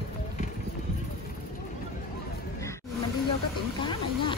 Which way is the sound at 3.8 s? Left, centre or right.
Centre.